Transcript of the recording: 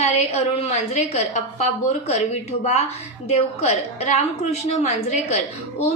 Arun Manjrekar, Appa Borkar, Vithoba Devkar, Ramakrishna Manjrekar, Om.